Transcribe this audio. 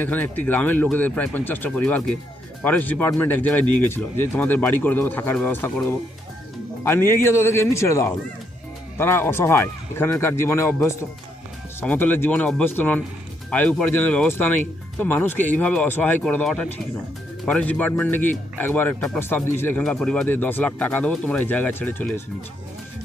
এখানে একটি গ্রামের লোকেদের প্রায় 50টা পরিবারকে ফরেস্ট ডিপার্টমেন্ট এক জায়গায় নিয়ে গেছিলো যে তোমাদের বাড়ি করে দেবো, থাকার ব্যবস্থা করে দেবো, আর নিয়ে গিয়ে তো ওদেরকে এমনি ছেড়ে দেওয়া হলো। তারা অসহায়, এখানকার জীবনে অভ্যস্ত, সমতলের জীবনে অভ্যস্ত নন, আয় উপার্জনের ব্যবস্থা নেই। তো মানুষকে এইভাবে অসহায় করে দেওয়াটা ঠিক নয়। ফরেস্ট ডিপার্টমেন্ট নাকি একবার একটা প্রস্তাব দিয়েছিল, এখানকার পরিবারদের 10 লাখ টাকা দেবো, তোমরা এই জায়গা ছেড়ে চলে এসে নিচে।